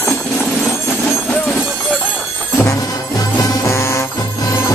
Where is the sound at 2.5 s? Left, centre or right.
Left.